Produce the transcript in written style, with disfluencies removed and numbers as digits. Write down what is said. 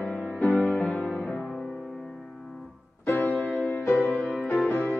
(no speech)